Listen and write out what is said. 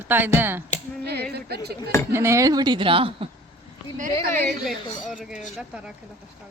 ಬರ್ತಾ ಇದೆ. ನೆನ್ನೆ ಹೇಳ್ಬಿಟ್ಟಿದ್ರಾ? ಬೇಗ ಹೇಳ್ಬೇಕು, ಅವ್ರಿಗೆ ಎಲ್ಲ ತರಕ್ಕೆಲ್ಲ ಕಷ್ಟ.